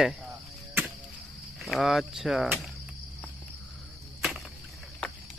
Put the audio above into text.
अच्छा।